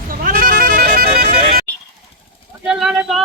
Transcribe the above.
వర్ధిల్లాలి.